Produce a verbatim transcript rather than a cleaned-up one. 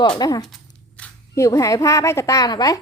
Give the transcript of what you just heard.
อกได้ค่ะ หิวไปหายผ้าไปกระตาน่ะไป